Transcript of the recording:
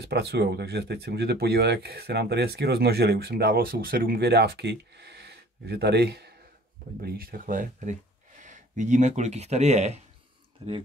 Zpracujou, takže teď se můžete podívat, jak se nám tady hezky rozmnožili. Už jsem dával sousedům dvě dávky, takže tady, pojď blíž takhle, tady vidíme, kolik jich tady je. Tady je.